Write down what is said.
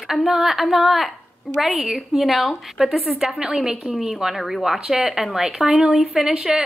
I'm not ready, you know? But this is definitely making me want to rewatch it and like finally finish it.